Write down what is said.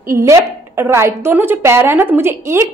left right दोनों जो पैर है ना, तो मुझे एक